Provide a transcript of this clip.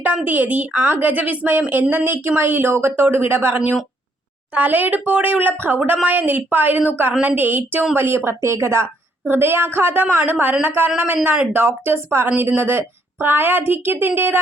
8-ാം തീയതി ആ ഗജവിസ്മയം എന്നേക്കുമായി ലോകത്തോട് വിട പറഞ്ഞു. തലയെടുപ്പോടെയുള്ള പ്രൗഢമായ നിൽപ്പായിരുന്നു കർണന്റെ ഏറ്റവും വലിയ പ്രത്യേകത. ഹൃദയാഘാതമാണ് മരണകാരണമെന്നാണ് ഡോക്ടേഴ്സ് പറഞ്ഞിരുന്നത്. പ്രായാധിക്യത്തിന്റേതായ.